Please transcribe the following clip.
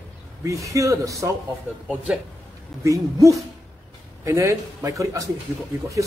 We hear the sound of the object being moved. And then my colleague asked me, you got hear?